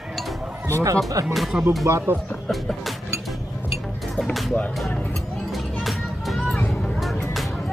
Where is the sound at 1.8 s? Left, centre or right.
Right.